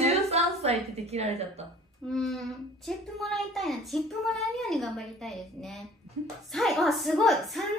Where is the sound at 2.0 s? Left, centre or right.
Centre.